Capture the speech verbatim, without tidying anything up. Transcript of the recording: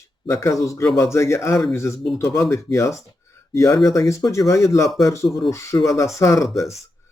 Nakazał zgromadzenie armii ze zbuntowanych miast i armia ta niespodziewanie dla Persów ruszyła na Sardes.